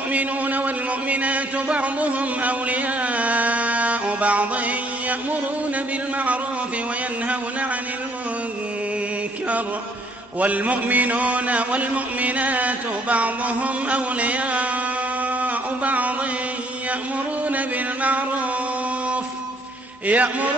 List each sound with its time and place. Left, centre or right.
0.1 s a man's voice: right
10.4 s a man's voice: right
15.4 s a sound: right
17.5 s a man's voice: right
20.1 s a man's voice: right